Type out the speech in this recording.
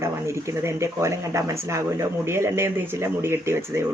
വന്നിരിക്കുന്നത്. എന്റെ കോലം കണ്ടാൽ മനസ്സിലാകുമല്ലോ. മുടിയിൽ എണ്ണയും തേച്ചില്ല, മുടി കെട്ടി വെച്ചതേ ഉള്ളൂ.